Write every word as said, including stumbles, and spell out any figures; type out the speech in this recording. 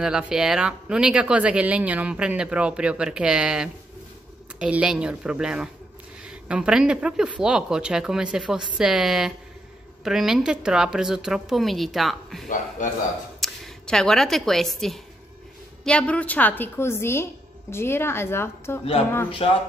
Della fiera. L'unica cosa che il legno non prende proprio, perché è il legno il problema. Non prende proprio fuoco, cioè come se fosse... Probabilmente ha preso troppa umidità. Guarda, guardate. Cioè, guardate questi. Li ha bruciati così. Gira, esatto. Li ha bruciati.